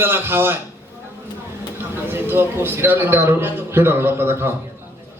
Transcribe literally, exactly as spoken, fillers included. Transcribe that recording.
বেলা খাওয়ায়। এটা কিন্তু আরো সেটা বাচ্চা খাওয়া।